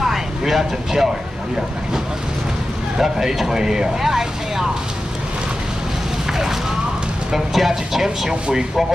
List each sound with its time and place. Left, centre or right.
0.0 s vehicle: centre
3.0 s speech: centre
7.3 s speech: centre